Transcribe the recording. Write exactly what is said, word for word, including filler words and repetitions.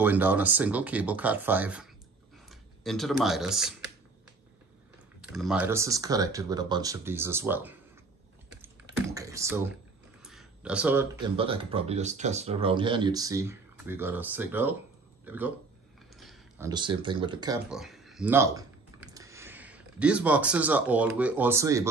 Going down a single cable cat five into the Midas, and the Midas is connected with a bunch of these as well. Okay, so that's our input. I could probably just test it around here and you'd see we got a signal. There we go. And the same thing with the Kemper. Now, these boxes are always also able